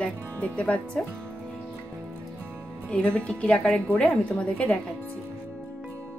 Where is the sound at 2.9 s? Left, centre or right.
Centre.